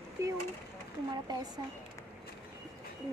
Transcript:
पियो तुम्हारा पैसा।